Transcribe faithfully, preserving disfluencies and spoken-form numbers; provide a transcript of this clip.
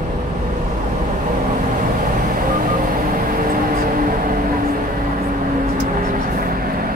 잠시 후 과속 단속을 주의하십시오.